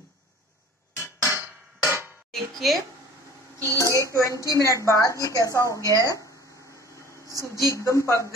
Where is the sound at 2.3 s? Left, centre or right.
Centre.